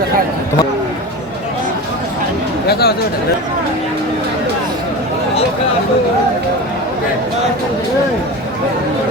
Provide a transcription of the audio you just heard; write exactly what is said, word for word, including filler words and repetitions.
তোমার।